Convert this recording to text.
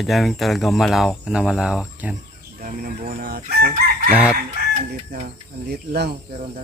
Daming talagang malawak na malawak yan. Dami ng bunga ng atis, oh. Lahat. Ang liit na, ang liit lang, pero ang dami.